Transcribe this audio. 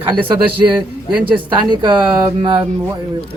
खाली सदस्य यांचे स्थानिक.